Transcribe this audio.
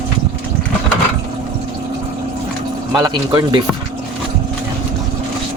Malaking corned beef. Ayan.